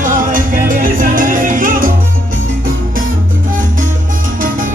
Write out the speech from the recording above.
Dice el Club.